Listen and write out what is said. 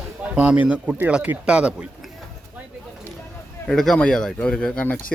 ഫാമിൽ നിന്ന് കുട്ടികളെ കിട്ടാതെ പോയി, എടുക്കാൻ വയ്യാതായി അവർക്ക്. കാരണം.